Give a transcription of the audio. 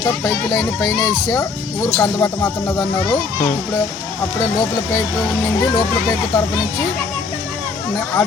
Pipe line పైన వేసే ఊరికి అందుబాటు మాతున్నది అన్నారు. ఇప్పుడు అప్పుడే లోపల పైపు ఉండింది. లోపల పైపు తరపు నుంచి.